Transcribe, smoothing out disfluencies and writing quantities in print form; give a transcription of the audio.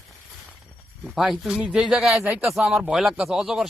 ভাই তুমি যেই জায়গায় যাইতাছো আমার ভয় লাগতাছে, অজগর।